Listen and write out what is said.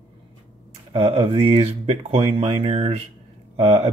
Of these Bitcoin miners. I